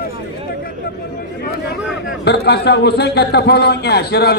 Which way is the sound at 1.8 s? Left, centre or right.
Centre.